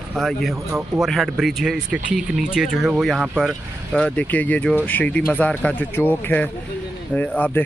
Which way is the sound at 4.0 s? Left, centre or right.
Centre.